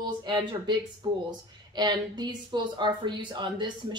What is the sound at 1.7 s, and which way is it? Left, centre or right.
A woman's voice, centre.